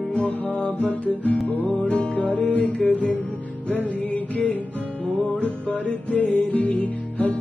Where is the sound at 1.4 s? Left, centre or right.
Left.